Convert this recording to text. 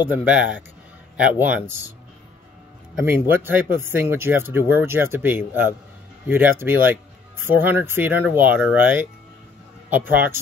Them back at once. I mean, what type of thing would you have to do? Where would you have to be? You'd have to be like 400 feet underwater, right?